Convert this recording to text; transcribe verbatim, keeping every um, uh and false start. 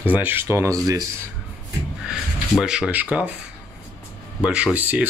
Значит, что у нас здесь? Большой шкаф, большой сейф.